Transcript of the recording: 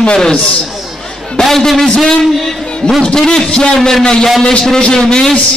Varız. Beldemizin muhtelif yerlerine yerleştireceğimiz.